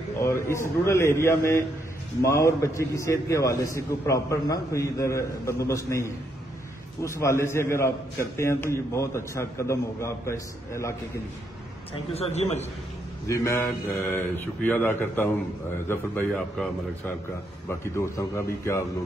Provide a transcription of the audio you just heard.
और इस rural area में माँ और बच्चे की सेहत के हवाले से कोई प्रॉपर ना कोई इधर बंदोबस्त नहीं है। उस हवाले से अगर आप करते हैं तो ये बहुत अच्छा कदम होगा आपका इस इलाके के लिए। Thank you sir. जी मलिक। जी, मैं शुक्रिया अदा करता हूँ जफर भाई आपका, मलिक साहब का, बाकी दोस्तों का भी, क्या आप लोग।